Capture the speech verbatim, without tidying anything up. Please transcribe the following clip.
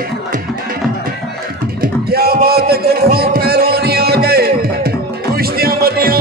क्या बात है, गुलफाम पहलवानी आ गए, कुश्तियां वधियां।